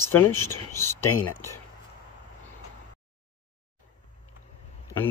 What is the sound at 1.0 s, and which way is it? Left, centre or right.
Speech, left.